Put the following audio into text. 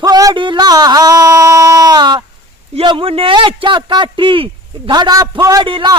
फोडिला, यमुनेच्या काठी घडा फोडिला.